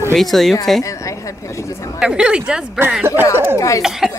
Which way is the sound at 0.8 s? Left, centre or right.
Left.